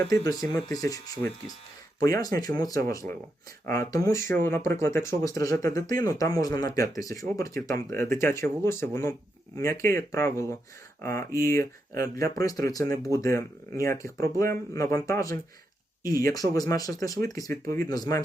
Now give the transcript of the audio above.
5 до 7 тисяч швидкість. Пояснюю, чому це важливо. Тому що, наприклад, якщо ви стрижете дитину, там можна на 5 тисяч обертів, там дитяче волосся, воно м'яке, як правило, і для пристрою це не буде ніяких проблем, навантажень. І якщо ви зменшите швидкість, відповідно, зменшите.